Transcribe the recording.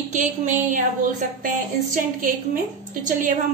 Cake में या बोल सकते हैं इंस्टेंट केक में। तो चलिए अब हम